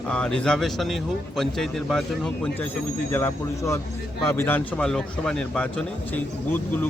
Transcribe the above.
রিজার্ভেশনই হোক, পঞ্চায়েত নির্বাচন হোক, পঞ্চায়েত সমিতি, জেলা পরিষদ বা বিধানসভা, লোকসভা নির্বাচনে সেই বুথগুলো।